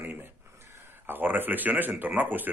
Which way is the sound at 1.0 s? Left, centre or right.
Right.